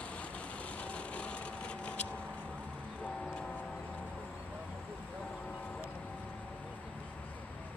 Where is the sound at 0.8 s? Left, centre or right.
Left.